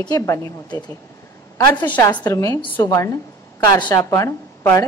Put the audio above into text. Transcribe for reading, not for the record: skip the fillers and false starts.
के बने होते थे। अर्थशास्त्र में सुवर्ण, कार्षापण, पर्ण,